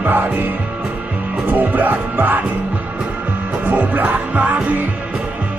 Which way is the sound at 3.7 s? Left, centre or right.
Right.